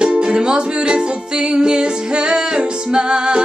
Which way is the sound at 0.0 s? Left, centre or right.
Right.